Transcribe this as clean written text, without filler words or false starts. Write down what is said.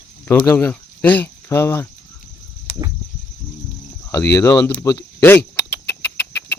Okay okay, ஏய் வா வா. அது ஏதோ வந்துட்டு போச்சு. ஏய்.